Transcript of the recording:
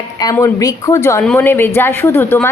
এমন বৃক্ষ জন্ম নেবে যা শুধু তোমাকে।